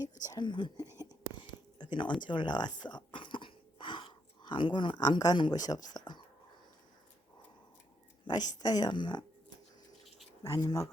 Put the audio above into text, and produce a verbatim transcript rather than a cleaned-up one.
이거 잘 먹네. 여기는 언제 올라왔어? 안 가는, 안 가는 곳이 없어. 맛있어요, 엄마. 많이 먹어.